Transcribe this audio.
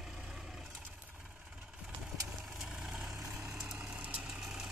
(no speech)